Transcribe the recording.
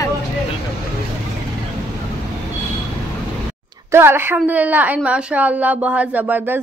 तो अल्हम्दुलिल्लाह एंड माशाअल्लाह बहुत ज़बरदस्त।